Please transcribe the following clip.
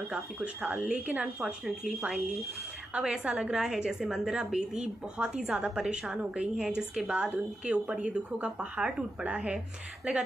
काफ़ी कुछ था, लेकिन अनफॉर्चुनेटली फाइनली अब ऐसा लग रहा है जैसे मंदिरा बेदी बहुत ही ज़्यादा परेशान हो गई हैं, जिसके बाद उनके ऊपर ये दुखों का पहाड़ टूट पड़ा है।